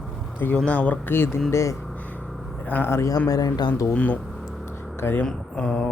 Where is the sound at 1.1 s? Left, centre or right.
Left.